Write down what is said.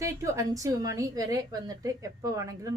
To 5 മണി വരെ വന്നിട്ട് എപ്പോൾ വേണമെങ്കിലും.